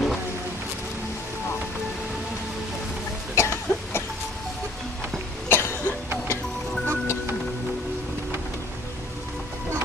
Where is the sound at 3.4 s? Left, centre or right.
Left.